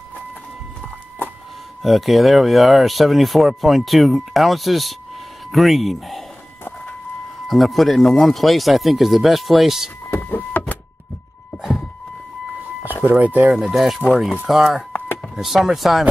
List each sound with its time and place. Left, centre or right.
1.8 s speech: centre
7.4 s speech: centre
10.2 s power windows: left
13.0 s speech: right
13.5 s speech: centre